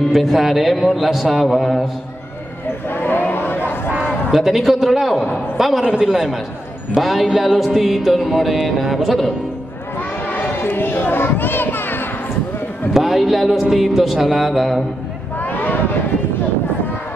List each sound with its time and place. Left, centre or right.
0.1 s music: centre
2.9 s crowd: left
3.9 s a man's voice: centre
5.6 s music: centre
9.9 s a sound: left
10.6 s children playing: left
12.9 s music: centre
15.3 s vehicle: left